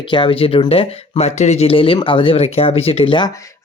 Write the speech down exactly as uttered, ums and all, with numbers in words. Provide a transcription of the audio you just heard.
പ്രഖ്യാപിച്ചിട്ടുണ്ട്. മറ്റൊരു ജില്ലയിലും അവധി പ്രഖ്യാപിച്ചിട്ടില്ല.